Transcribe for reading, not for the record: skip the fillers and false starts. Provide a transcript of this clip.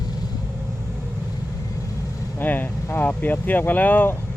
แหมถ้าเปรียบเทียบกันแล้ว